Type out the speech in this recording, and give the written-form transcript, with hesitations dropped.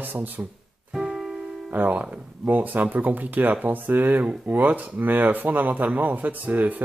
Sansu. Alors, bon, c'est un peu compliqué à penser ou autre, mais fondamentalement, en fait, c'est fait.